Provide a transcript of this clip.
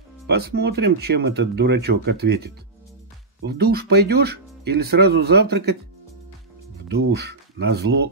Посмотрим, чем этот дурачок ответит. В душ пойдешь или сразу завтракать? В душ, назло.